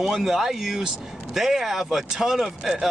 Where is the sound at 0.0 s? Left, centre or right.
Centre.